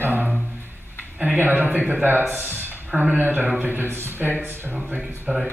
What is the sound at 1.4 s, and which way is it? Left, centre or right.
Speech, right.